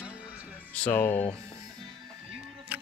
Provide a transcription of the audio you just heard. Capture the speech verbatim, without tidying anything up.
So.